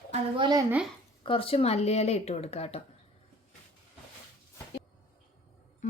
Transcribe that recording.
അതുപോലെ തന്നെ കുറച്ച് മല്ലിയില ഇട്ട് കൊടുക്കാം കേട്ടോ.